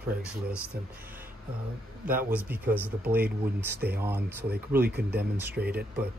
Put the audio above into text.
Craigslist, and that was because the blade wouldn't stay on, so they really couldn't demonstrate it. But